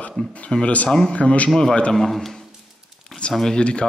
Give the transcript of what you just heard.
Wenn wir das haben, können wir schon mal weitermachen. Jetzt haben wir hier die Karte.